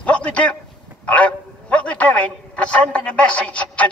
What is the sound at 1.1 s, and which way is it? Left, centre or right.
A man's voice, left.